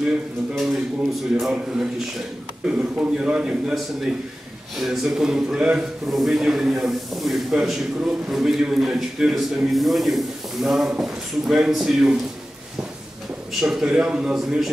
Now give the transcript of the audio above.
Напевно, якомусь олігарху на кишеню. У Верховній Раді внесений законопроект про виділення, ну, як перший крок, про виділення 400 мільйонів на субвенцію шахтарям на зниження.